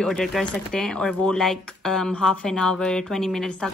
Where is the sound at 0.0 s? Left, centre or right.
Centre.